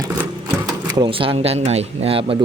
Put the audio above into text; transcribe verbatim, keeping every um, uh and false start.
โครงสร้างด้านในนะครับมาดู